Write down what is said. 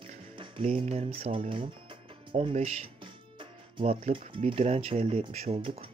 Lehimlerimi sağlayalım. 15 wattlık bir direnç elde etmiş olduk.